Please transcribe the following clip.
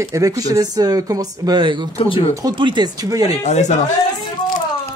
Eh ben écoute, je te laisse commencer. Bah, trop de politesse, tu peux y aller. Allez, ça marche.